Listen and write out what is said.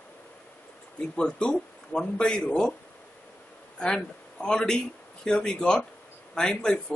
Equal to 1 by rho, and already here we got 9 by 4.